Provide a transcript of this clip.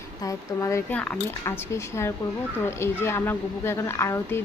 তাই তোমাদেরকে আমি আজকে শেয়ার করব। তো এই যে আমার গপুকে এখন আরতি।